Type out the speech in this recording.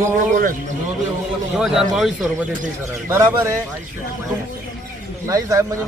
2200 रुपये देते सर. बराबर आहे. नाही साहेब, म्हणजे.